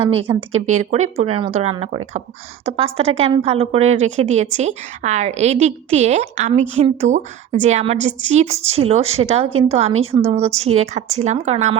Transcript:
আমি এখান থেকে বের করে পরিমাণ মতো রান্না করে খাবো। তো পাস্তাটাকে আমি ভালো করে রেখে দিয়েছি। আর এই দিক দিয়ে আমি কিন্তু যে আমার যে চিপস ছিল সেটাও কিন্তু আমি সুন্দর মতো ছিঁড়ে খাচ্ছিলাম, কারণ আমার।